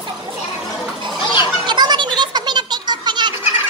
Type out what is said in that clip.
Ito matindi guys, pag may nag-take out pa niya.